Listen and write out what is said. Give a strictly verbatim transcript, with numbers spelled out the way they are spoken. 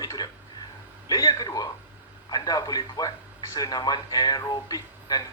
Itu dia. Layer kedua, anda boleh buat senaman aerobik dan.